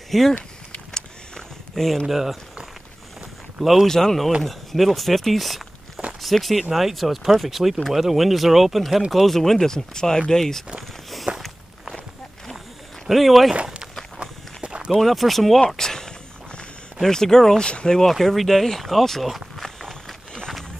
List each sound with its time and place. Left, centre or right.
0.1 s speech: centre
0.9 s a sound: centre
2.0 s speech: centre
3.8 s speech: centre
10.8 s walk: centre
13.0 s speech: centre
14.2 s walk: centre
15.0 s speech: centre
15.7 s a sound: centre
17.6 s speech: centre
18.0 s a sound: centre